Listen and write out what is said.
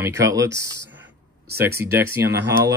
Cutlets, Sexy Dexy on the holo.